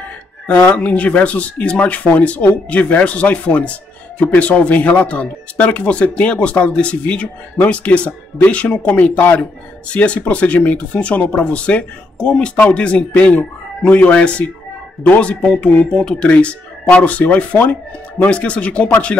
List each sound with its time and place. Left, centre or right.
0.7 s speech: left